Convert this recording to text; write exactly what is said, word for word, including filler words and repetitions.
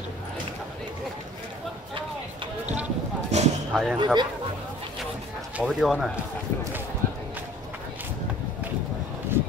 ถ่ายยังครับ ขอวิดีโอหน่อย